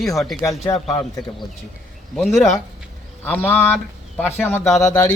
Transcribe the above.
Horticulture farm থেকে বলছি। বন্ধুরা, আমার পাশে আমার দাদা দাঁড়িয়ে।